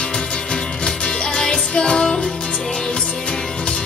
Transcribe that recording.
Lights go dancing.